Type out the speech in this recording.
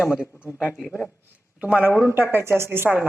मध्ये कुठून टाकली बरं. तुम्हाला वरून टाकायची असली सालना.